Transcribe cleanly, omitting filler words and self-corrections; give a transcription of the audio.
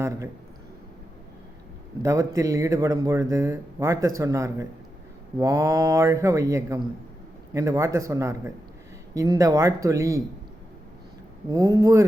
தவத்தில் ஈடுபடும் பொழுது வாழ்த்த சொன்னார்கள். வாழ்க வையகம் என்று வாழ்த்த சொன்னார்கள். இந்த வாழ்த்தொலி ஒவ்வொரு.